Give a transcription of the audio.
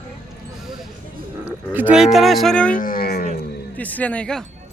किती वेळ इथं नाही सॉरी होई? तिसऱ्या नाही का?